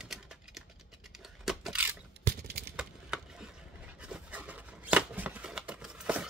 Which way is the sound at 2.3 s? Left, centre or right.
Right.